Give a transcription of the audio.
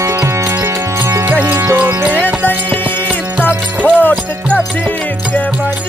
کہیں دو ویندئیں تاں کھوٹ کڈھ کے ونڄ۔